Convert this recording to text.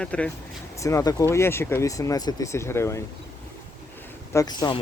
Ціна такого ящика 18 тисяч гривень. Так само.